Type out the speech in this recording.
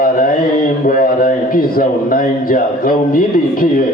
တိုင်းဘဝတိုင်း ပြည့်စုံနိုင်ကြကုန်ပြီသည်ဖြစ်၍